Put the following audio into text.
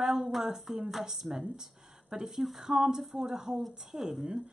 Well worth the investment, but if you can't afford a whole tin,